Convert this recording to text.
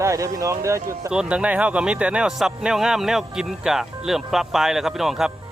ได้เด้อพี่น้องเด้อจุดโซนทางในเฮาก็มีแต่แนวสับแนวงามแนวกินกะเริ่มปรับปลายแล้วครับพี่น้องครับ